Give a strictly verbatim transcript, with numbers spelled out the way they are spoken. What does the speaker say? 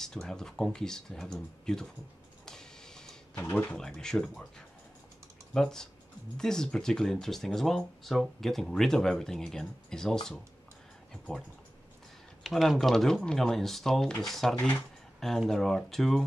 To have the conkies, to have them beautiful and working like they should work. But this is particularly interesting as well, so getting rid of everything again is also important. So what I'm gonna do, I'm gonna install the Sardi, and there are two.